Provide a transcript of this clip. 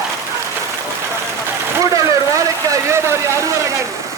கூடலூர் வாழைக்காய் வியாபாரி அருவரகன்.